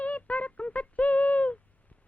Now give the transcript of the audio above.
பறக்கும் பச்சி.